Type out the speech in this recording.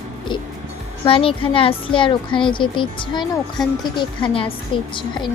মানে এখানে আসলে আর ওখানে যেতে ইচ্ছে হয় না, ওখান থেকে এখানে আসতে ইচ্ছে হয় না।